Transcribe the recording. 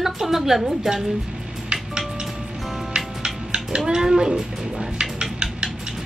Anak ko maglaro dyan. Eh, wala namang iniiwasan.